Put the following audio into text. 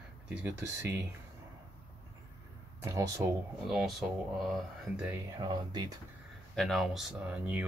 It is good to see. And also they did announce a new